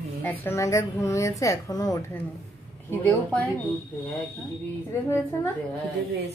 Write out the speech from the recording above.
একটা নাগাদ ঘুমিয়েছে, এখনো ওঠেনি। খিদেও পায়নি। খিদে পেয়েছে না?